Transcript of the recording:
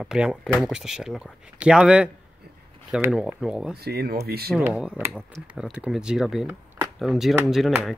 Apriamo questa sella qua. Chiave nuova. Sì, nuovissima. Nuova, guardate, guardate come gira bene. Non gira neanche.